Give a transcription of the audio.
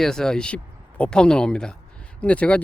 에서 15파운드 나옵니다. 근데 제가